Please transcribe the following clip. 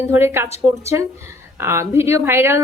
ধরে কাজ করছেন, ভিডিও ভাইরাল।